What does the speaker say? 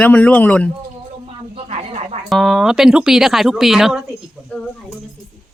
แล้วมันร่วงหล่น ลมมามันก็ขายได้หลายบาท อ๋อ เป็นทุกปีได้ขายทุกปีเนาะ โลละ40 เออขายโลละ40